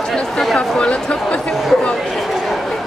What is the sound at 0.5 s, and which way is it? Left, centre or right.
Speech, left.